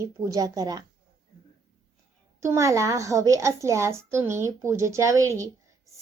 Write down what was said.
पूजा करा. तुम्हाला हवे असल्यास तुम्ही पूजेच्या वेळी.